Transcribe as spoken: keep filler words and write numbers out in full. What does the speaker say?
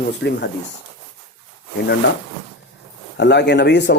ముస్లిం హదీస్. ఏంటంట? అల్లాకే నబీ.